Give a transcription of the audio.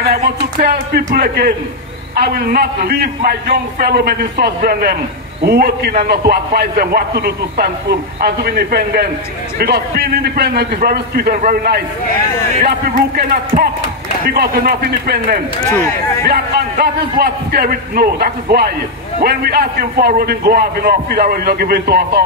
And I want to tell people again, I will not leave my young fellow men in Salisbury and them working and not to advise them what to do to stand firm and to be independent. Because being independent is very sweet and very nice. There are people who cannot talk because they're not independent. True. And that is what Skerrit knows. That is why when we ask him for a road in Goave, in our feeder road, he not give it to us.